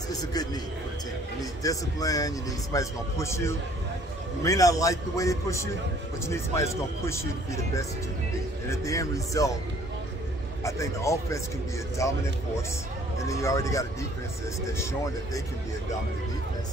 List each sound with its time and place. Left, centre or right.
0.1 s speech: centre
10.6 s speech: centre
13.2 s speech: centre